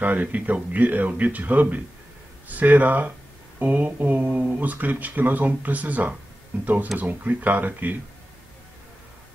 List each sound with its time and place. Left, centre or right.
0.0 s speech: right